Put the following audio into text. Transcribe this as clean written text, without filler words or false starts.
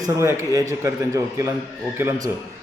सर्व याचिकाकर्त्यांच्या वकिलांचं.